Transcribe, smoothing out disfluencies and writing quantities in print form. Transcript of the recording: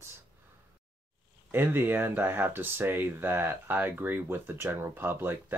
In the end, I have to say that I agree with the general public.